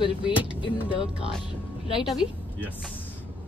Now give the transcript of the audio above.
Will wait in the car, right Abhi? Yes.